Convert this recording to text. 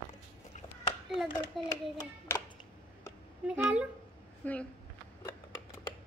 लगो को लगेगा, निकालो। नहीं।